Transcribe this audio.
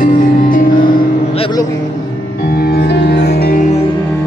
Belum.